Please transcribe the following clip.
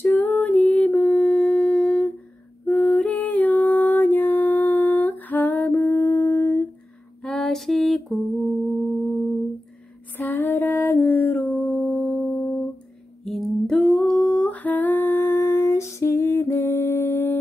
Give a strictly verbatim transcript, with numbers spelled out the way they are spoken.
주님은 우리 연약함을 아시고 사랑으로 인도하시네.